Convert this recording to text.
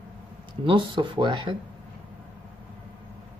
نص في واحد.